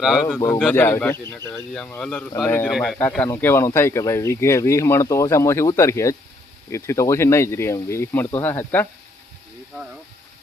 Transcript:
બહુ મજા આવે છે. અને અમારા કાકાનું કહેવાનું થાય કે ભાઈ વીઘે 20 મણ તો ઓછામાં ઓછી ઉતરશે જ, એથી તો ઓછી નહીં જ રહે એમ. 20 મણ તો થાય જ કા.